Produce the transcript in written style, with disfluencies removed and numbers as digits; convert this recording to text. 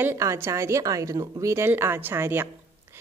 ആചാര്യ ആയിരുന്നു. വിരൽ ആചാര്യ.